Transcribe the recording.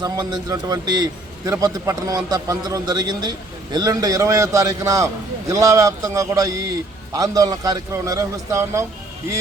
సంబంధించినటువంటి తిరుపతి పట్టణం అంతా పంచడం జరిగింది. ఎల్లుండి 20వ తారీఖున జిల్లా వ్యాప్తంగా కూడా ఈ ఆందోళన కార్యక్రమం నిర్వహిస్తూ ఉన్నాం. ఈ